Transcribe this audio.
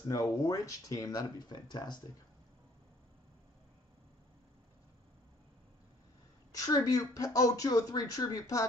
Know which team. That'd be fantastic. Tribute 0203 Tribute Pack.